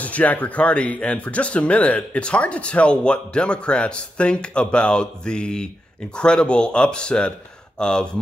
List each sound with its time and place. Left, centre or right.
0.0 s speech: left